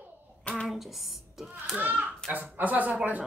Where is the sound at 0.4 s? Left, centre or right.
Centre.